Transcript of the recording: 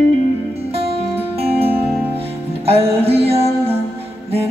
Und all die anderen.